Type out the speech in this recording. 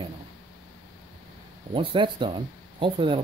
On. Once that's done, hopefully that'll